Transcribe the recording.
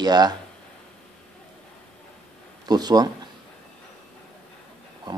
Tụt xuống.